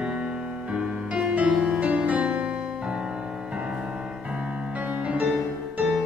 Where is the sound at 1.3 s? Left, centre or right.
Right.